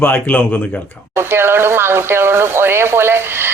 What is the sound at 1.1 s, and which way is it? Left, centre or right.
Speech, right.